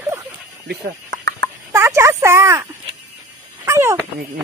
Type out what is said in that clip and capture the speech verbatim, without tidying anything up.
Bisa. 大家噻，哎呦。